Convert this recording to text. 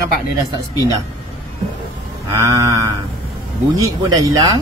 Nampak dia dah start spin dah. Bunyi pun dah hilang.